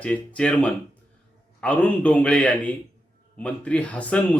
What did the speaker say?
चे चेअरमन अरुण डोंगळे यांनी मंत्री हसन.